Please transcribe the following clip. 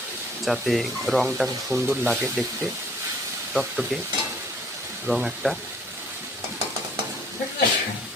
যাতে রঙটা খুব সুন্দর লাগে দেখতে, টকটকে রং একটা।